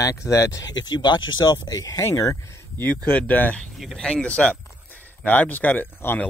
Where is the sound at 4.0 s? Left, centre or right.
Centre.